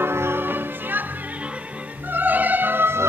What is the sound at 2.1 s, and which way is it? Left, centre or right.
Opera, right.